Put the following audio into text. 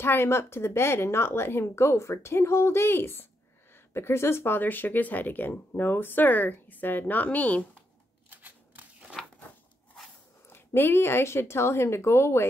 Tie him up to the bed and not let him go for 10 whole days. But Chris's father shook his head again. No, sir, he said, not me. Maybe I should tell him to go away.